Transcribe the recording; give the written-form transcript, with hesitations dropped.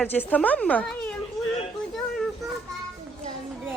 Geleceğiz, tamam mı? Hayır, bunu kucağımda tutacağım.